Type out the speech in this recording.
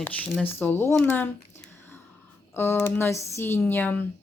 Не солоне насіння.